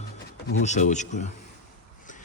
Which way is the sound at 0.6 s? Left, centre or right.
Left.